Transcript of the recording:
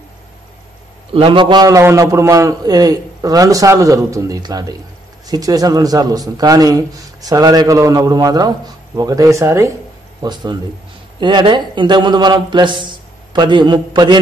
లంబకోణంలో ఉన్నప్పుడు మనం 2 సార్లు జరుగుతుంది, ఇట్లాంటి సిచ్యువేషన్ 2 సార్లు వస్తుంది. కానీ సరళరేఖలో ఉన్నప్పుడు మాత్రం ఒకటేసారి వస్తుంది. ఎందుకంటే ఇంతకుముందు మనం ప్లస్ 10 15.